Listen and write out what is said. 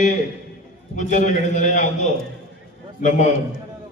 ಪೂಜ್ಯರು ಹೇಳಿದ್ದಾರೆ ಹಾಗೂ ನಮ್ಮ.